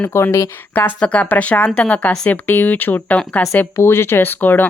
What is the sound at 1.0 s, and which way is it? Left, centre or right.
A woman's voice, left.